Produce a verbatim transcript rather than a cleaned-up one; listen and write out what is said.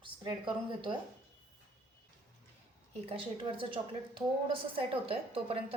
Spread करून घेतो आहे. एका शीटवरचं चॉकलेट थोडंसं सेट होतं आहे तोपर्यंत.